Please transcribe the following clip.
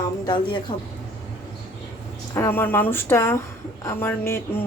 ডাল দিয়ে খাবো। আর আমার মানুষটা, আমার মেয়ে।